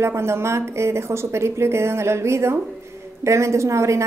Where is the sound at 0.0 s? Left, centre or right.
Right.